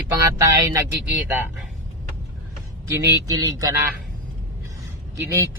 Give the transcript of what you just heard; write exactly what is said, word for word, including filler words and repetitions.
Pa nga tayo nagkikita, kinikilig ka na. Kinikilig.